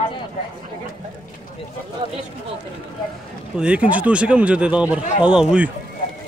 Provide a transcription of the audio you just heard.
Бул экинчи тууш экен, бул жерде дагы бир ала уй.